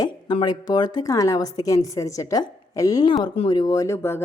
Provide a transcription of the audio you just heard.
നമ്മളിപ്പോഴത്തെ കാലാവസ്ഥയ്ക്ക് അനുസരിച്ചിട്ട് എല്ലാവർക്കും ഒരുപോലെ.